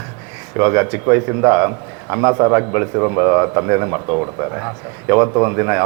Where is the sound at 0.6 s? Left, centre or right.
Right.